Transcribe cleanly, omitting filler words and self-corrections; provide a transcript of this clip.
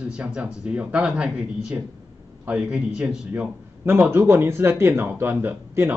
像这样直接用，当然它也可以离线，啊，也可以离线使用。那么如果您是在电脑端的，电脑。